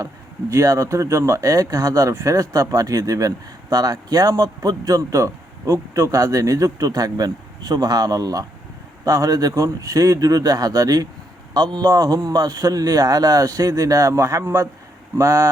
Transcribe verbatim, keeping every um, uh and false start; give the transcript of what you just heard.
জিয়ারতের জন্য এক হাজার ফেরেশতা পাঠিয়ে দেবেন। তারা কিয়ামত পর্যন্ত উক্ত কাজে নিযুক্ত থাকবেন। সুবহানাল্লাহ। তাহলে দেখুন সেই দুরুদে হাজারি, আল্লাহুম্মা সাল্লি আলা সাইয়্যিদিনা মুহাম্মদ মা।